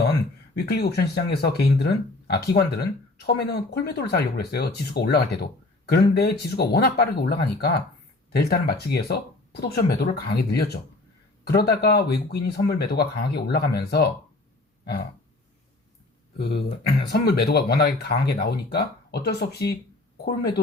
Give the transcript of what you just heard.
위클리 옵션 시장에서 기관들은 처음에는 콜 매도를 사려고 했어요. 지수가 올라갈 때도. 그런데 지수가 워낙 빠르게 올라가니까 델타를 맞추기 위해서 풋옵션 매도를 강하게 늘렸죠. 그러다가 외국인이 선물 매도가 강하게 올라가면서 선물 매도가 워낙에 강하게 나오니까 어쩔 수 없이 콜 매도.